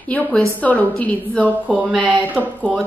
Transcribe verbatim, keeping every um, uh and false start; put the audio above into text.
Io questo lo utilizzo come top coat.